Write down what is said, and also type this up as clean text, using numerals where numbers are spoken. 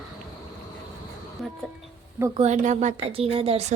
ભગવાનના, માતાજીના દર્શન.